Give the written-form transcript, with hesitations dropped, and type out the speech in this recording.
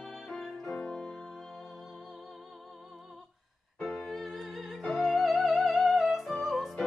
(no speech)